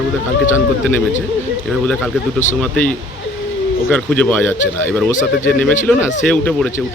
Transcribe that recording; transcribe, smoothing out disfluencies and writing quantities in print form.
বোধহয় কালকে চান করতে নেমেছে, এবার বোধহয় কালকে 2টোর সময়তেই ওকে আর খুঁজে পাওয়া যাচ্ছে না। এবার ওর সাথে যে নেমেছিল না, সে উঠে পড়েছে।